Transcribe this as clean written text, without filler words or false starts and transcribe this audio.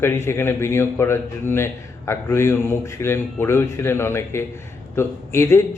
সেখানে বিনিয়োগ করার জন্যে আগ্রহী উন্মুখ ছিলেন, করেও ছিলেন অনেকে। তো এদের।